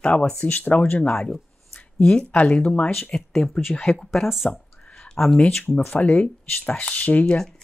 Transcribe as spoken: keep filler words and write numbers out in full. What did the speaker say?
Assim extraordinário. E, além do mais, é tempo de recuperação. A mente, como eu falei, está cheia.